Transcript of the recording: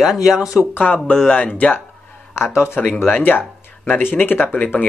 Yang suka belanja atau sering belanja. Nah, di sini kita pilih